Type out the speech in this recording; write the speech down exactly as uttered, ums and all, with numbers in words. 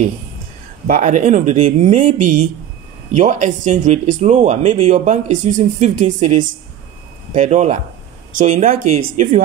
But at the end of the day, maybe your exchange rate is lower. Maybe your bank is using fifteen cedis per dollar. So in that case, if you